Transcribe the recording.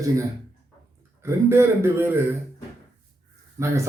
ரெண்டே ரெண்டு பேர் நாங்கள்.